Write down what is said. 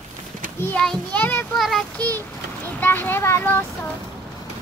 Y hay nieve por aquí y está rebaloso.